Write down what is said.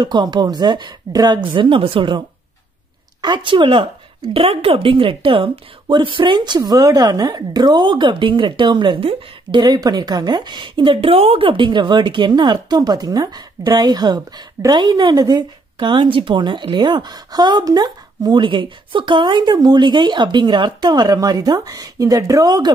காம்பவுண்ட்ஸை ட்ரக்ஸ்ன்னு நம்ம சொல்கிறோம். ஆக்சுவலாக ட்ரக் அப்படிங்கிற டேர்ம் ஒரு பிரெஞ்சு வேர்டான ட்ரோக் அப்படிங்கிற டேர்ம்ல இருந்து டிரைவ் பண்ணியிருக்காங்க. இந்த ட்ரோக் அப்படிங்கிற வேர்டுக்கு என்ன அர்த்தம் பார்த்தீங்கன்னா ட்ரை ஹர்ப். ட்ரைனா என்னது? காஞ்சி போன இல்லையா? ஹர்ப்னா மூலிகை. ஸோ காய்ந்த மூலிகை அப்படிங்கிற அர்த்தம் வர்ற மாதிரி தான் இந்த ட்ரோக்.